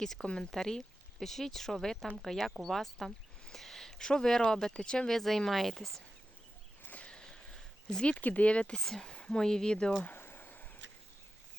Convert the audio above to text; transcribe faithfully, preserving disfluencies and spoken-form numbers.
Якісь коментарі. Пишіть, що ви там, як у вас там, що ви робите, чим ви займаєтесь, звідки дивитесь мої відео.